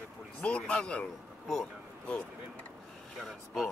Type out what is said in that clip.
Bun, Mazăru, bun, bun. Bun.